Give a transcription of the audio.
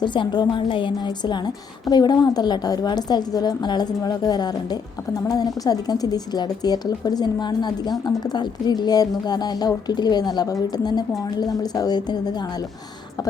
Central മാളിലെ INOXലാണ്. അപ്പോൾ ഇവിടെ മാത്രമല്ല കേട്ടോ, ഒരുപാട് സ്ഥലത്ത് ഇതുപോലെ മലയാള സിനിമകളൊക്കെ വരാറുണ്ട്. അപ്പോൾ നമ്മളതിനെക്കുറിച്ച് അധികം ചിന്തിച്ചിട്ടില്ല കേട്ടോ. തിയേറ്ററിൽ പോയി സിനിമ കാണുന്ന അധികം നമുക്ക് താല്പര്യം ഇല്ലായിരുന്നു. കാരണം എല്ലാം OTTയിൽ വരുന്നതല്ല. അപ്പോൾ വീട്ടിൽ നിന്ന് തന്നെ ഫോണിൽ നമ്മൾ സൗകര്യത്തിന് ഇത് കാണാമല്ലോ. അപ്പോൾ.